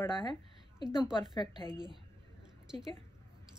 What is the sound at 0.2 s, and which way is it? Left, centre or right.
Speech, centre.